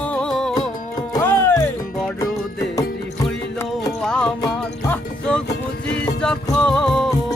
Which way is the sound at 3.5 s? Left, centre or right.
Centre.